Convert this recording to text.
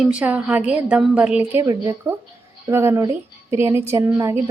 ನಿಮಿಷ ಹಾಗೆ ದಮ್ ಬರಲಿಕ್ಕೆ ಬಿಡಬೇಕು. ಇವಾಗ ನೋಡಿ, ಬಿರಿಯಾನಿ ಚೆನ್ನಾಗಿ.